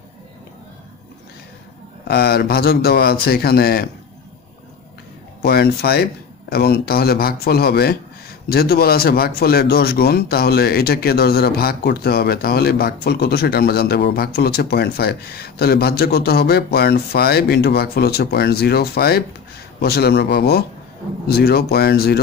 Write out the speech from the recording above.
আর ভাজক দেওয়া আছে এখানে 0.5, এবং তাহলে ভাগফল হবে, যেহেতু বলা আছে ভাগফলের 10 গুণ, তাহলে এটাকে 10 দ্বারা ভাগ করতে হবে, তাহলে ভাগফল কত সেটা আমরা জানতে পারবো। ভাগফল হচ্ছে 0.5, তাহলে ভাজ্য কত হবে 0.5 ইন্টু ভাগফল হচ্ছে 0.05, বসালে আমরা পাবো 0.0।